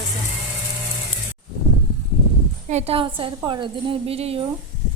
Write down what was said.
এটা হচ্ছে এর পরের দিনের ভিডিও।